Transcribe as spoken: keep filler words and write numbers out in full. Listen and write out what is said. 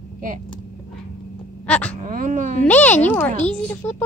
Yeah. Uh, man, you are easy to flip.